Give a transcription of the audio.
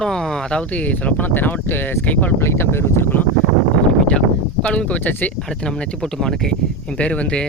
அதாவது சொல்லப்போனால் தெனாவட்டு ஸ்கைபால் பிள்ளைக்கு தான் பேர் வச்சிருக்கணும். போயிட்டா கழுவுக்கு வச்சாச்சு. அடுத்து நம்ம நெத்தி போட்டு மானுக்கு என் பேர் வந்து.